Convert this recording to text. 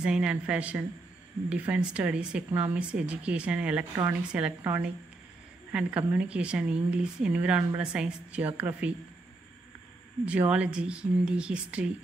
Design and fashion, defence studies, economics, education, electronics, electronic and communication, English, environmental science, geography, geology, Hindi, history.